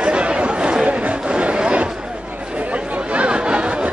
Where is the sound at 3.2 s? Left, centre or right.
Right.